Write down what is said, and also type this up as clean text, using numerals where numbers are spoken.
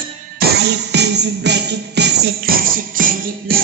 Buy it, use it, break it, fix it, trash it, change it.